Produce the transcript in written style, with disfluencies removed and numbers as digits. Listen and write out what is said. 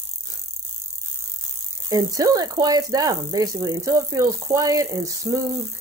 Until it quiets down, basically, until it feels quiet and smooth.